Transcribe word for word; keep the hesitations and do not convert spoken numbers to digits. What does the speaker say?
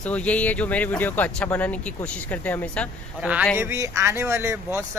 तो यही है जो मेरे वीडियो को अच्छा बनाने की कोशिश करते हैं हमेशा। और आगे भी आने वाले बहुत।